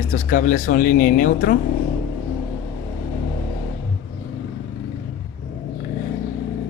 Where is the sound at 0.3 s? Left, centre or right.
Left.